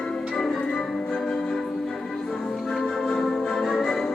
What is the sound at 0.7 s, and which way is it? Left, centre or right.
Music, centre.